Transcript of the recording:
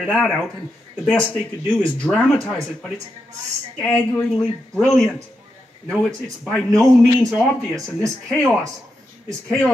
That out, and the best they could do is dramatize it, but it's staggeringly brilliant. You know, it's by no means obvious, and this chaos